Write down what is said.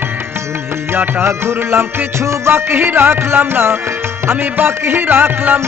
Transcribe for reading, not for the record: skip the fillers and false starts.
দুনিয়াটা ঘুরলাম কিছু বাকি রাখলাম না, আমি বাকি রাখলাম।